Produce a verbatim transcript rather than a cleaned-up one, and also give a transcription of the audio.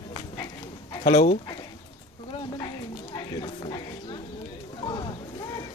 Hello. Beautiful.